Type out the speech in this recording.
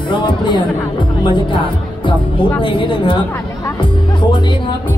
เรามาเปลี่ยนบรรยากาศกับมูดเพลงนิดนึงครับ วันนี้ครับ.